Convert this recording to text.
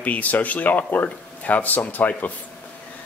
Be socially awkward, have some type of